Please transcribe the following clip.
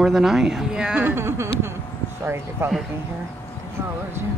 More than I am. Yeah. Sorry, they followed me here. They followed you.